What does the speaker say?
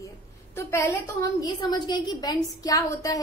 तो पहले तो हम ये समझ गए कि बेंड्स क्या होता है।